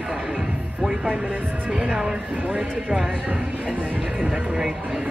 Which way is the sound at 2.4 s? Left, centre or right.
Right.